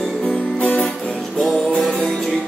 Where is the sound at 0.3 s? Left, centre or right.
Left.